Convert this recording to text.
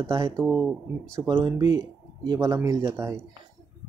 है तो super win भी ये वाला मिल जाता है।